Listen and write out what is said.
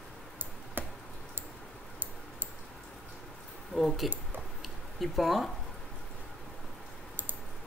Okay, இப்போ.